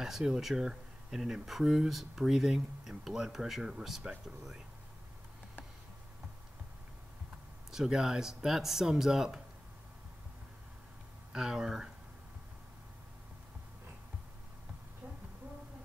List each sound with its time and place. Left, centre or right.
0.0 s speech: centre
7.7 s speech: centre
11.3 s speech: centre